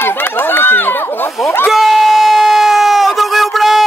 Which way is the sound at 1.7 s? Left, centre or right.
Centre.